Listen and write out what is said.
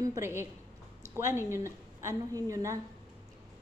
Siyempre, eh, kuanin nyo na, anuhin nyo na.